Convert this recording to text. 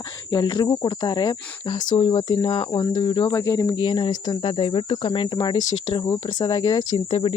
ಎಲ್ರಿಗೂ ಕೊಡ್ತಾರೆ. ಸೊ ಇವತ್ತಿನ ಒಂದು ವಿಡಿಯೋ ಬಗ್ಗೆ ನಿಮ್ಗೆ ಏನು ಅನಿಸ್ತು ಅಂತ ದಯವಿಟ್ಟು ಕಮೆಂಟ್ ಮಾಡಿ. ಸಿಸ್ಟರ್, ಹೂ ಪ್ರಸಾದ ಆಗಿದೆ, ಚಿಂತೆ ಬಿಡಿ.